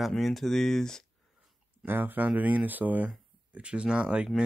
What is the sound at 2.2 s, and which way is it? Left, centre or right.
Speech, right.